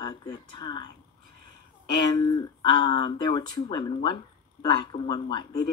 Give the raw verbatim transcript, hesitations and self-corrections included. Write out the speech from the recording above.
A good time. And um, there were two women, one black and one white. They didn't.